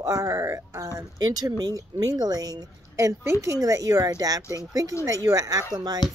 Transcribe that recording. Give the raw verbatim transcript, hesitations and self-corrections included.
Are um, intermingling and thinking that you are adapting, thinking that you are acclimatizing.